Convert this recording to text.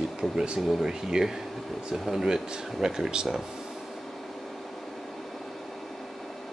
It progressing over here. It's 100 records now.